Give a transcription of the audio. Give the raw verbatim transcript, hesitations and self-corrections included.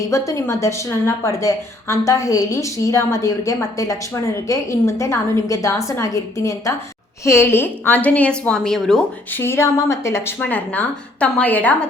ಇವತ್ತು ನಿಮ್ಮ ದರ್ಶನನ ಪಡೆದೆ ಅಂತ ಹೇಳಿ ಶ್ರೀರಾಮ ದೇವ್ರಿಗೆ ಮತ್ತು ಲಕ್ಷ್ಮಣರಿಗೆ ಇನ್ನು ಮುಂದೆ ನಾನು ನಿಮಗೆ ದಾಸನಾಗಿರ್ತೀನಿ ಅಂತ ಹೇಳಿ ಆಂಜನೇಯ ಸ್ವಾಮಿಯವರು ಶ್ರೀರಾಮ ಮತ್ತು ಲಕ್ಷ್ಮಣರನ್ನ ತಮ್ಮ ಎಡ.